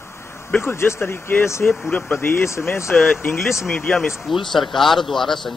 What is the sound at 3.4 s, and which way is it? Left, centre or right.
Speech, centre.